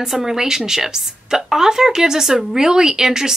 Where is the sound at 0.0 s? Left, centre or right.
Centre.